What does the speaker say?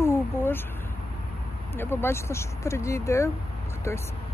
О, Боже. Я побачила, що впереді йде хтось.